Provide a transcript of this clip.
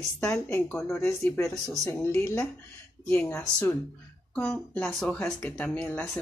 Cristal en colores diversos, en lila y en azul, con las hojas que también las